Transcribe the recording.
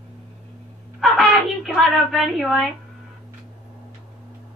You got up anyway.